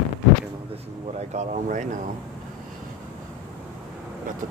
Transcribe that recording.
You know, this is what I got on right now. Got the